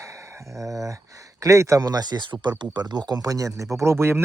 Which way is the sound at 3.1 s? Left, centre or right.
Right.